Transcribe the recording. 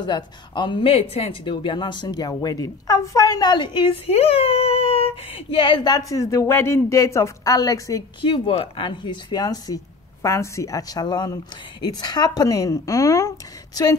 That on May 10th, they will be announcing their wedding. And finally, it's here. Yes, that is the wedding date of Alex Ekubo and his fiancée, Fancy Acholonu. It's happening.